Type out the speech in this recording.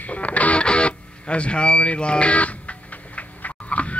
Has how many lives?